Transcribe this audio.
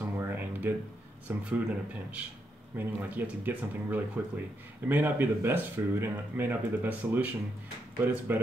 Somewhere and get some food in a pinch, meaning like you have to get something really quickly. It may not be the best food and it may not be the best solution, but it's better.